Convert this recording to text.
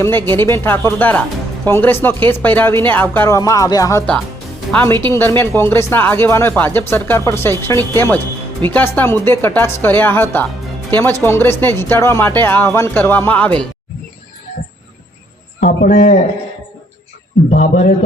તેમને ગેનીબેન ઠાકોર દ્વારા કોંગ્રેસનો ખેસ પહેરાવીને આવકારવામાં આવ્યા હતા. આ મીટિંગ દરમિયાન કોંગ્રેસના આગેવાનોએ ભાજપ સરકાર પર શૈક્ષણિક તેમજ વિકાસના મુદ્દે કટાક્ષ કર્યા હતા, તેમજ કોંગ્રેસને જીતાડવા માટે આહવાન કરવામાં આવેલ. આપણે ભાભરે.